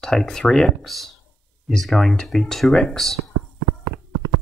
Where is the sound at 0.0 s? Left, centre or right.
Centre.